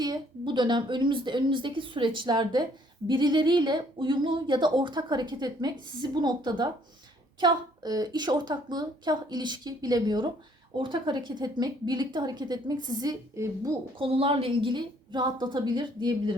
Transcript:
Bu dönem önünüzdeki süreçlerde birileriyle uyumu ya da ortak hareket etmek sizi bu noktada kah iş ortaklığı, kah ilişki bilemiyorum. Ortak hareket etmek, birlikte hareket etmek sizi bu konularla ilgili rahatlatabilir diyebilirim.